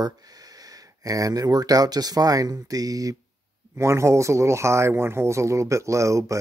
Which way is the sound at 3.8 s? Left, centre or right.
Right.